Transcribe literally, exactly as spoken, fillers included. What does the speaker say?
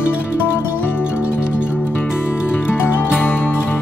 (no speech)